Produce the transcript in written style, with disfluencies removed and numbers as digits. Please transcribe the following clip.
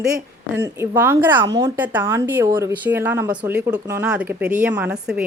வாங்குகிற அமௌண்ட்டை தாண்டி ஒரு விஷயம்லாம் நம்ம சொல்லிக் கொடுக்கணுன்னா அதுக்கு பெரிய மனசு வேணும்.